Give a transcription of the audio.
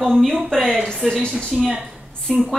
Com 1.000 prédios, se a gente tinha 50